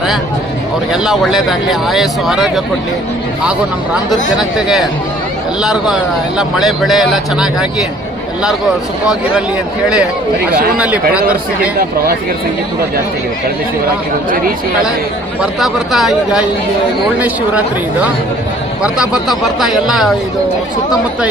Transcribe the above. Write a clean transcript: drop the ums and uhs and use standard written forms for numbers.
ಅವ್ರಿಗೆಲ್ಲ ಒಳ್ಳೇದಾಗಲಿ, ಆಯಸ್ಸು ಆರೋಗ್ಯ ಕೊಡಲಿ. ಹಾಗೂ ನಮ್ಮ ರಾಮದುರ್ಗ ಜನತೆಗೆ ಎಲ್ಲರಿಗೂ ಎಲ್ಲ ಮಳೆ ಬೆಳೆ ಎಲ್ಲ ಚೆನ್ನಾಗಾಗಿ ಎಲ್ಲರಿಗೂ ಸುಖವಾಗಿರಲಿ ಅಂತ ಹೇಳಿ ಆ ಶಿವನಲ್ಲಿ ಕಳೆದ ಪ್ರಾರ್ಥಿಸ್ತೀನಿ. ವರ್ಷಕ್ಕಿಂತ ಪ್ರವಾಸಿಗರ ಸಂಖ್ಯೆ ಕೂಡ ಜಾಸ್ತಿ ಆಗಿದೆ. ಕಳೆದ ಶಿವರಾತ್ರಿಗೆ ಹೋಲಿಸಿದ್ರೆ ಈ ಶಿವರಾತ್ರಿ. ಬರ್ತಾ ಬರ್ತಾ ಈಗ ಏಳನೇ ಶಿವರಾತ್ರಿ ಇದು. ಬರ್ತಾ ಬರ್ತಾ ಬರ್ತಾ ಎಲ್ಲ ಇದು ಸುತ್ತಮುತ್ತ.